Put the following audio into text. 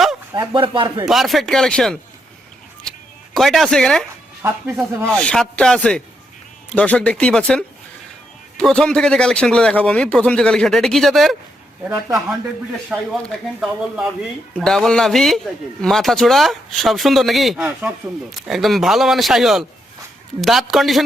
একবারে perfect. Perfect collection. কয়টা আছে এখানে? 7 পিস আছে ভাই। 7টা আছে। দর্শক দেখতেই পাচ্ছেন। প্রথম থেকে যে কালেকশনগুলো দেখাবো আমি, প্রথম যে কালেকশনটা, এটা কি জাতের? এটা একটা 100 বিটের শাহিওয়াল, দেখেন ডাবল নাভি। ডাবল নাভি, মাথা চূড়া সব সুন্দর নাকি? হ্যাঁ, সব সুন্দর। একদম ভালো মানে শাহিওয়াল। দাঁত কন্ডিশন।